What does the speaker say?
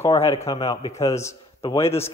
Car had to come out because the way this